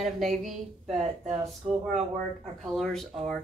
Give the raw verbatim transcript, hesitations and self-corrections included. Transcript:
Of navy, but the school where I work, our colors are